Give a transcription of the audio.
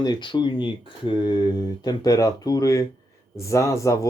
Czujnik temperatury za.